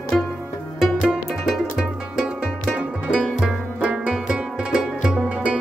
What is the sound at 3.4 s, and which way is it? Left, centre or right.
Music, centre.